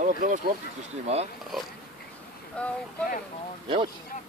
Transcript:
Malo probaš lopticu s njima, a? Evo ti.